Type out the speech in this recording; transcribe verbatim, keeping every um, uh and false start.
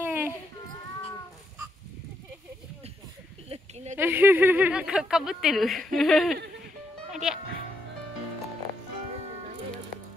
なんかかぶってる。ありゃ。